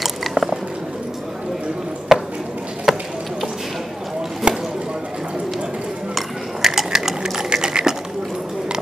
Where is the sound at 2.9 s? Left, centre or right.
Centre.